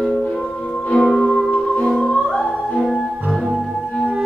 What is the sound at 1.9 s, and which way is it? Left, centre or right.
Music, centre.